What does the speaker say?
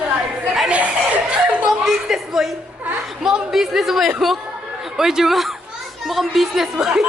Ano? Mukhang business boy. Mukhang business boy mo. Uy, Juma. Mukhang business boy.